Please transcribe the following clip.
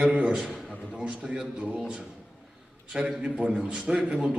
Рвешь? А потому что я должен. Шарик не понял, что я кому.